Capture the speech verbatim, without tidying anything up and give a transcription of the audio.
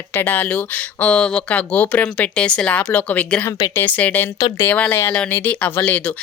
కట్టడాలు, ఒక గోపురం పెట్టేసి లోపల ఒక విగ్రహం పెట్టేసేయడంతో దేవాలయాలు అనేది అవ్వలేదు.